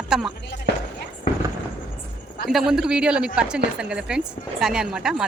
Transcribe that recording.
అత్తమ్మ. ఇంతకు ముందుకు వీడియోలో మీకు పరిచయం చేస్తాను కదా ఫ్రెండ్స్, తనే అనమాట మా.